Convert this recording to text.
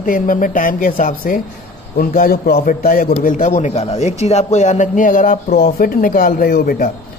थे, इनमें हमने टाइम के हिसाब से उनका जो प्रॉफिट था या गुडविल था वो निकाला। एक चीज़ आपको याद रखनी है, अगर आप प्रॉफिट निकाल रहे हो बेटा।